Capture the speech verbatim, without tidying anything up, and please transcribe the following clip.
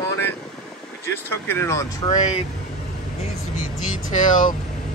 On it. We just took it in on trade. Needs to be detailed.